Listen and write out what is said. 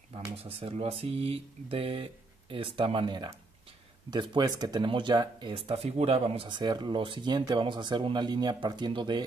Vamos a hacerlo así, de esta manera. Después que tenemos ya esta figura, vamos a hacer lo siguiente. Vamos a hacer una línea partiendo de